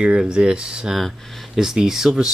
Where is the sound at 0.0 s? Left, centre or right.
Centre.